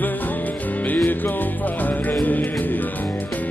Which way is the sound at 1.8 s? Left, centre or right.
Left.